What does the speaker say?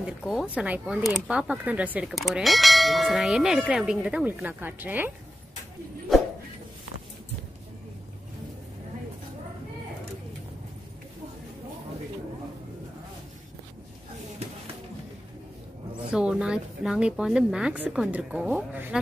வந்திருக்கோம். ஸோ நான் இப்போ வந்து என் பாப்பாவுக்கு தான் ட்ரெஸ் எடுக்க போகிறேன். ஸோ நான் என்ன எடுக்கிறேன் அப்படிங்கிறத உங்களுக்கு நான் காட்டுறேன். ஸோ நாங்கள் இப்போ வந்து மேக்ஸுக்கு வந்திருக்கோம்.